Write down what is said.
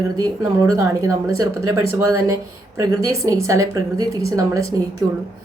പ്രകൃതി നമ്മളോട് കാണിക്കുന്നത്. നമ്മൾ ചെറുപ്പത്തിലെ പഠിച്ച പോലെ തന്നെ പ്രകൃതിയെ സ്നേഹിച്ചാലേ പ്രകൃതി തിരിച്ച് നമ്മളെ സ്നേഹിക്കുകയുള്ളൂ.